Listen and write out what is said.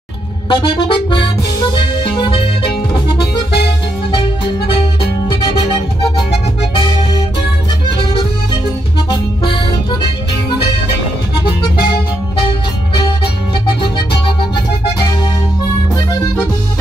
(no speech)